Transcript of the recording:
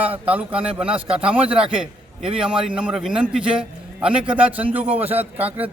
તાલુકાને બનાસકાંઠામાં જ રાખે એવી અમારી નમ્ર વિનંતી છે. અને કદાચ સંજોગો વસાત કાંકરેજ.